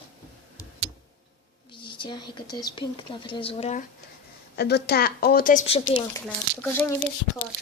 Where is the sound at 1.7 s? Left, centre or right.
Centre.